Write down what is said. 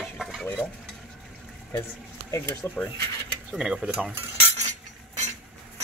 Issues with the ladle because eggs are slippery. So we're going to go for the tongs.